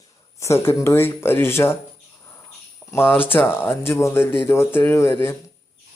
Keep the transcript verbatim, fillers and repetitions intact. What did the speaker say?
Secondary പരീക്ഷ March അഞ്ച് മുതൽ ഇരുപത്തേഴ് വരെ.